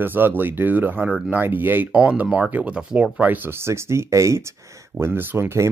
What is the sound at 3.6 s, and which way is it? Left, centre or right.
Speech, right.